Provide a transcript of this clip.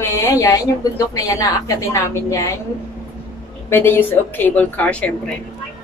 Yan, yung bundok na yan, naakyatin namin yan. By the use of cable car, syempre.